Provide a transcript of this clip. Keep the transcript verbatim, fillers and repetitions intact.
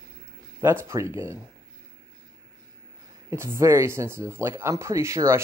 That's pretty good. It's very sensitive. Like, I'm pretty sure I